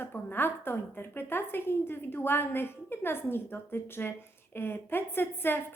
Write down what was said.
Ponadto o interpretacjach indywidualnych. Jedna z nich dotyczy PCC.